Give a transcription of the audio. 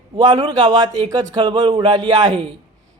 वालूर गावात एकच खळबळ उडाली आहे.